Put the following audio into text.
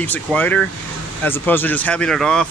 Keeps it quieter, as opposed to just having it off.